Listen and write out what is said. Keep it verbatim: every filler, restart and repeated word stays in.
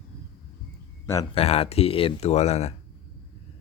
นั่นไปหาที่เอนตัวแล้วนะ